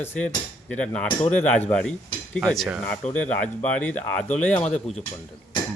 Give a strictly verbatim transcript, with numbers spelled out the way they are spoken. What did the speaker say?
যেটা নাটোরের রাজবাড়ি, ঠিক আছে, আচ্ছা। নাটোরের রাজবাড়ির আদলেই আমাদের পুজো প্যান্ডেল।